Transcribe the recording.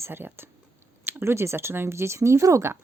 Komisariat. Ludzie zaczynają widzieć w niej wroga.